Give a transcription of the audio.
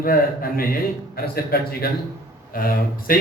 தன்மையை அரசியல் கட்சிகள்.